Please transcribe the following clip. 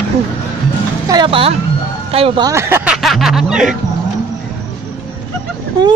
Kaya pa? Kaya mo pa?